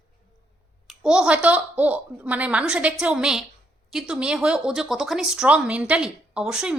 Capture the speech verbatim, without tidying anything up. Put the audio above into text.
ও হয়তো ও মানে মানুষে দেখছে ও মেয়ে, কিন্তু মেয়ে হয়ে ও যে কতখানি স্ট্রং মেন্টালি অবশ্যই।